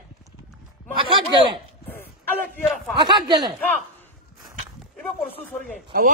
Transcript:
A ka gɛlɛn. Ale k'i yɛrɛ fa. A ka gɛlɛn. Taa. I bɛ polisiw sɔrɔ yen. Awɔ.